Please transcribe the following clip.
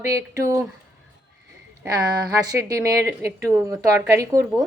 একটু হাঁসের ডিমের একটু তরকারি করব।